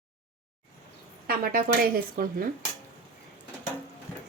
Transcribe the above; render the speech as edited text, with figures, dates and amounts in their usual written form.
టమాటా కూడా వేసేసుకుంటున్నా.